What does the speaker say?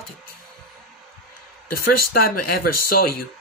The first time I ever saw you,